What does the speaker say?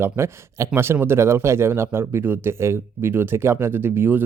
আপনার এক মাসের মধ্যে রেজাল্ট পেয়ে যাবেন। আপনার ভিডিও থেকে আপনার যদি ভিউ।